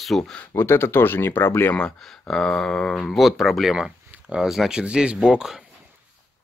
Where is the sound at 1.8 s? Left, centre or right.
Centre.